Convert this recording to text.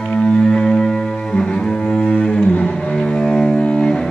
(no speech)